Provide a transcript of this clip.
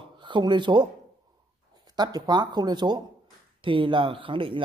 Không lên số, tắt chìa khóa không lên số thì là khẳng định.